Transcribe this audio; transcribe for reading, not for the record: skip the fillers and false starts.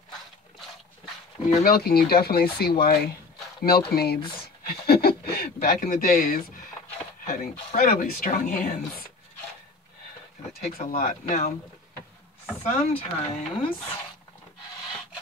When you're milking, you definitely see why milkmaids back in the days had incredibly strong hands, because it takes a lot. Now, sometimes